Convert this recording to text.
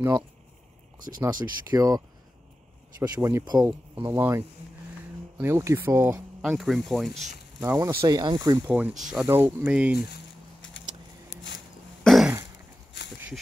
Knot, because it's nice and secure, especially when you pull on the line. And you're looking for anchoring points. Now when I say anchoring points, I don't mean